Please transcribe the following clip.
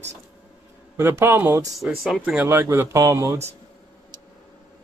With the power modes, there's something I like with the power modes.